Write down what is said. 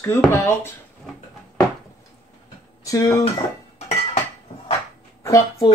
Scoop out 2 cupfuls.